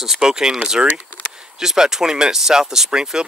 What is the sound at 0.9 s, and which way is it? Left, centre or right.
Speech, right.